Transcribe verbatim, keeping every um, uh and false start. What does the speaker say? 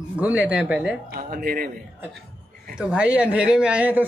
घूम लेते हैं पहले अंधेरे में। तो भाई अंधेरे में आए हैं तो।